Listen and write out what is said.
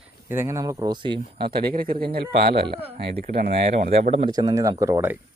ഇതെങ്ങനെ നമ്മൾ ക്രോസ് ചെയ്യും? ആ തടിയക്കര കയറി കഴിഞ്ഞാൽ പാലമല്ല, ഇതിക്കിട്ടാണ് നേരെ പോണത്. എവിടെ മരിച്ചെന്നു കഴിഞ്ഞാൽ നമുക്ക് റോഡായി.